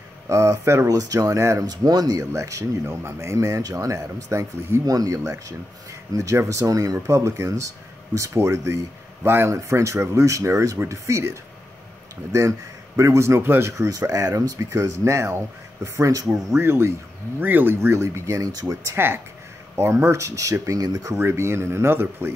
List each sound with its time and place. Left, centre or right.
0.3 s speech: right
0.8 s speech: right
1.7 s speech: right
2.3 s speech: right
13.8 s speech: right
16.5 s speech: right
18.9 s speech: right
21.2 s speech: right